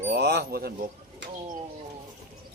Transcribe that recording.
บ่ บ่ทันบก โอ้